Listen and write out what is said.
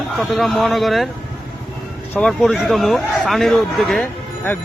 চট্টগ্রাম মহানগরের সবার পরিচিত মুখ সানির উদ্যোগে এক।